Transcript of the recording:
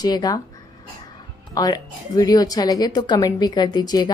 और वीडियो अच्छा लगे तो कमेंट भी कर दीजिएगा।